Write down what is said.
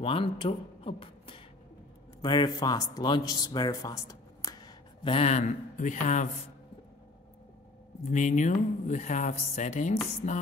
1, 2, up. Very fast, launches very fast. Then we have menu, we have settings.